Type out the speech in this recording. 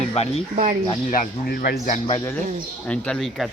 বাড়ি, বাড়ি। রানী রাসমণির বাড়ি জানবাজারে, এন্টালির কাছে।